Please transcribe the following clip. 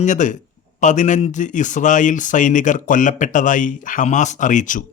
15 Israel സൈനികർ കൊല്ലപ്പെട്ടതായി Hamas അറിയിച്ചു.